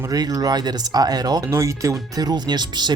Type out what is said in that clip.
Real Riders Aero, no i tył również.